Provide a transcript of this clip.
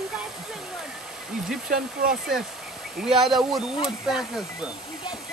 Egyptian process. We are the woodpeckers, bro.